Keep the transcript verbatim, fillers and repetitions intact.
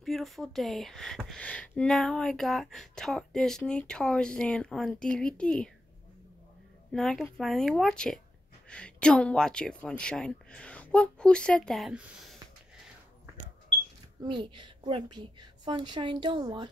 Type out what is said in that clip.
Beautiful day. Now I got Tar- Disney Tarzan on D V D. Now I can finally watch it. Don't watch it, Funshine. What? Who said that? Me, Grumpy. Funshine, don't watch.